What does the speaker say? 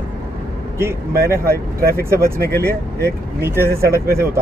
कि मैंने high traffic से बचने के लिए एक नीचे से सड़क पे से उतार।